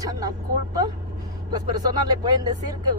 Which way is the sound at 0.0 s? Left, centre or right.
Centre.